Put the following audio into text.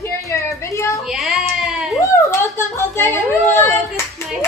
Hear your video? Yes. Woo! Welcome, Jose, everyone. Welcome to my